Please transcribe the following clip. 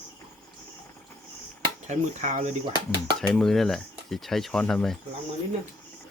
ใช้มือเท้าเลยดีกว่า ใช้มือนี่แหละ จะใช้ช้อนทำไม ล้างมือนิดนึง